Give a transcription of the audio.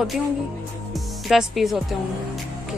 होती होंगी, 10 पीस होते होंगे।